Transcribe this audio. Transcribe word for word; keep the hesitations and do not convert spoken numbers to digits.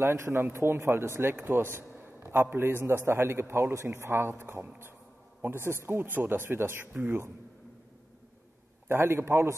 Allein schon am Tonfall des Lektors ablesen, dass der heilige Paulus in Fahrt kommt. Und es ist gut so, dass wir das spüren. Der heilige Paulus